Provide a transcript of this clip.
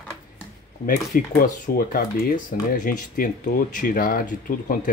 Como é que ficou a sua cabeça, né? A gente tentou tirar de tudo quanto é